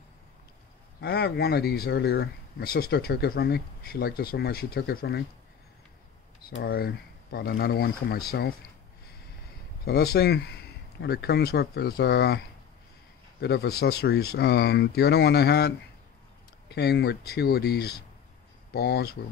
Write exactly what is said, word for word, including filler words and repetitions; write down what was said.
I had one of these earlier. My sister took it from me. She liked it so much she took it from me. So I bought another one for myself. So this thing, what it comes with is a bit of accessories. Um, the other one I had came with two of these balls with.